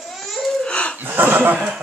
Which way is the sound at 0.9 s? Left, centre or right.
Right.